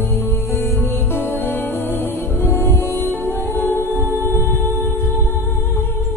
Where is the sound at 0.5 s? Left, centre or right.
Left.